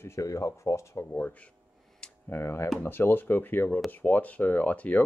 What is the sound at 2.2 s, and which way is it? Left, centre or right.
Speech, left.